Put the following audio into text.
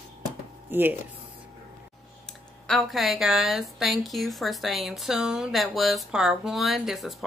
Yes. Okay, guys, thank you for staying tuned. That was part one. This is part